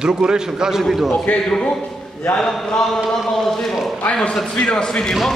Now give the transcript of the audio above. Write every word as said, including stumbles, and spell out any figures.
Drugu reč, kaže video. Okej, drugu. Ja imam pravo na normalan život. Ajmo sad svi da vas vidimo.